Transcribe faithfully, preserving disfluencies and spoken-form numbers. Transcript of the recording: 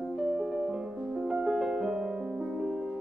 (no speech)